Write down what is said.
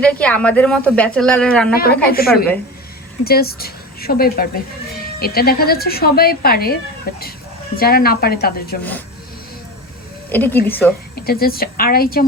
এটা কি আমাদের মতো ব্যাচেলাররা রান্না করে খাইতে পারবে? জাস্ট সবাই পারবে। এটা দেখা যাচ্ছে সবাই পারে, বাট যারা না পারে তাদের জন্য। এটা কি দিছো? এটা জাস্ট 2.5 চামচ।